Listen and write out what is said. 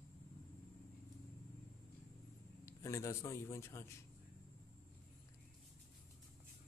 And it does not even charge.